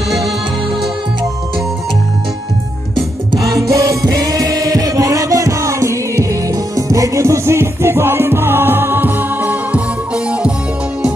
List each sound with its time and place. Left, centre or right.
3.3 s music: right; by 10.5 s centre